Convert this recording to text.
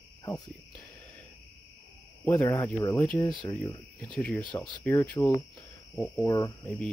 Healthy. Whether or not you're religious or you consider yourself spiritual, or maybe